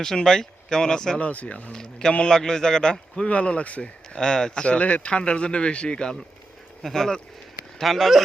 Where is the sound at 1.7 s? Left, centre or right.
Centre.